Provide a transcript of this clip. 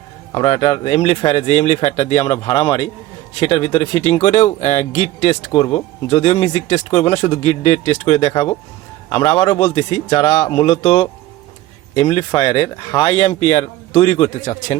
আমরা এটা এমপ্লিফায়ারে যে এমপ্লিফায়ারটা দিয়ে আমরা ভাড়া মারি সেটার ভিতরে ফিটিং করেও গিট টেস্ট করব। যদিও মিউজিক টেস্ট করব না, শুধু গিট দিয়ে টেস্ট করে দেখাবো। আমরা আবারও বলতেছি, যারা মূলত এমপ্লিফায়ারের হাই অ্যাম্পিয়ার তৈরি করতে চাচ্ছেন।